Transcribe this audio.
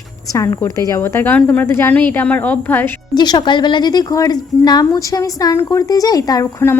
স্নান করতে যাব। তার কারণ তোমরা তো জানোই এটা আমার অভ্যাস যে সকালবেলা যদি ঘর না মুছে আমি স্নান করতে যাই, তখন আমার।